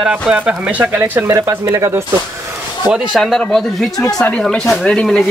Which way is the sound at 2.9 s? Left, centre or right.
Centre.